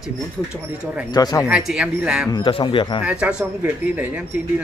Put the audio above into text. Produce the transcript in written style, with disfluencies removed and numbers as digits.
Chỉ muốn thôi cho đi cho rảnh. Cho xong. Hai chị em đi làm. Ừ, cho xong việc ha. Hai cho xong việc đi để em chị đi.